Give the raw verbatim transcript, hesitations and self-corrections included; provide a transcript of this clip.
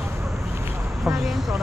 那边走。